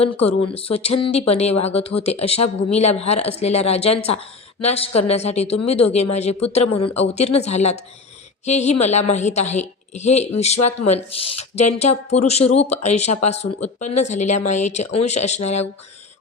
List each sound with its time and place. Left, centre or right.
0.0 s speech: left